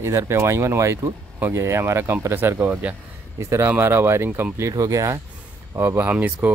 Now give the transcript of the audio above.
इधर पे Y1 Y2 हो गया, ये हमारा कंप्रेसर का हो गया। इस तरह हमारा वायरिंग कंप्लीट हो गया है। अब हम इसको।